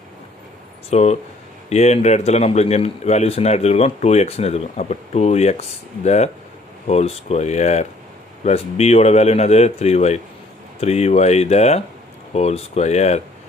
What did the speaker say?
So ஏன்ற இடத்துல நம்மளுக்கு இங்கே வேல்யூஸ் என்ன எடுத்துக்கிறோம்? டூ எக்ஸ்னு எடுத்துக்கிறோம். அப்போ 2x the whole square plus பியோட வேல்யூ என்னது? 3y, 3y the whole square.